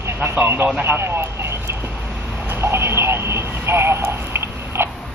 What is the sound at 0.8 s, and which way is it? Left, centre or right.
Telephone, right.